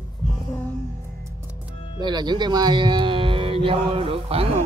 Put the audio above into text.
Đây là những cây mai gieo được khoảng.